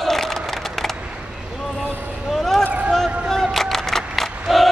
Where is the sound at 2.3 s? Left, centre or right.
Centre.